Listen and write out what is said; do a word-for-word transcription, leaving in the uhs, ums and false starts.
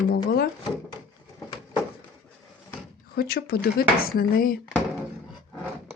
Замовила. Хочу подивитись на неї.